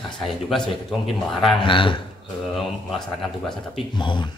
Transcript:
Saya juga sebagai ketua mungkin melarang untuk melaksanakan tugasnya, tapi